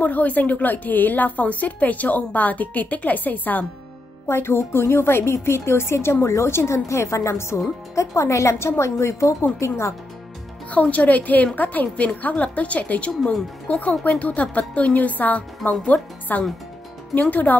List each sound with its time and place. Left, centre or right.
0.0 s a woman's voice: left
4.3 s a woman's voice: left
10.7 s a woman's voice: centre